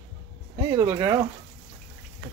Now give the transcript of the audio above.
Hey, little girl.